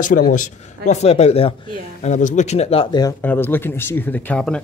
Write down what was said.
That's where I was, roughly about there. Yeah. And I was looking at that there, and I was looking to see who the cabinet.